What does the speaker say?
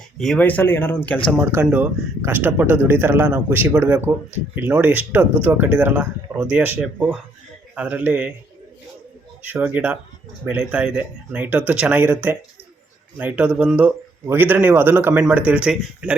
ಈ ವಯಸ್ಸಲ್ಲಿ ಏನಾರು ಒಂದು ಕೆಲಸ ಮಾಡ್ಕೊಂಡು ಕಷ್ಟಪಟ್ಟು ದುಡಿತಾರಲ್ಲ, ನಾವು ಖುಷಿ ಪಡಬೇಕು. ಇಲ್ಲಿ ನೋಡಿ ಎಷ್ಟು ಅದ್ಭುತವಾಗಿ ಕಟ್ಟಿದಾರಲ್ಲ, ಹೃದಯ ಶೇಪು, ಅದರಲ್ಲಿ ಶೋ ಗಿಡ ಬೆಳೀತಾ ಇದೆ. ನೈಟ್ ಹೊತ್ತು ಚೆನ್ನಾಗಿರುತ್ತೆ. ನೈಟ್ ಹೊತ್ತು ಬಂದು ಹೋಗಿದ್ರೆ ನೀವು ಅದನ್ನು ಕಮೆಂಟ್ ಮಾಡಿ ತಿಳಿಸಿ. ಎಲ್ಲರಿಗೂ.